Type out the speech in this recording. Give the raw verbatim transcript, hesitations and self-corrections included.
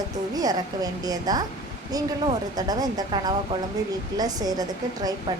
தூவி இறக்க வேண்டியதான். நீங்களும் ஒரு தடவை இந்த கனவா குழம்பு வீட்டில் செய்கிறதுக்கு ட்ரை பண்ணு.